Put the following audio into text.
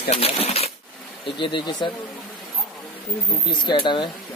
के अंदर। एक ये देखिए सर, 2 पीस के आइटम है।